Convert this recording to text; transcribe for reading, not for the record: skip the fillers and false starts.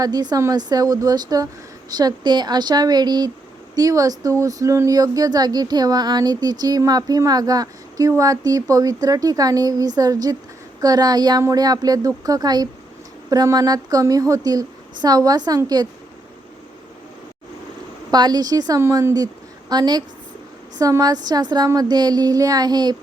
आदी समस्या उद्भवू शकते. अशा वेळी ती वस्तू उचलून योग्य जागी ठेवा आणि तिची माफी मागा किंवा ती पवित्र ठिकाणी विसर्जित करा. यामुळे आपले दुःख काही प्रमाणात कमी होतील. सहावा संकेत पालीशी संबंधित. अनेक समाजशास्त्रामध्ये लिहिले आहे.